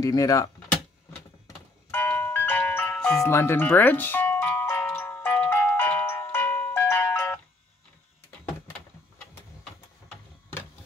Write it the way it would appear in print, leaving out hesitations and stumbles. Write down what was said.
It up. This is London Bridge.